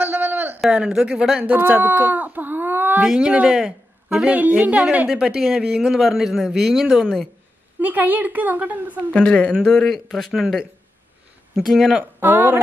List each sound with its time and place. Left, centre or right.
0.0 s a sound: right
0.7 s a woman's voice: centre
1.4 s speech: right
3.0 s a woman's voice: centre
5.1 s a man's voice: centre
7.8 s speech: right
9.1 s a man's voice: centre
12.0 s speech: right